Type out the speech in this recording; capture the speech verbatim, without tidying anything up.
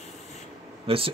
This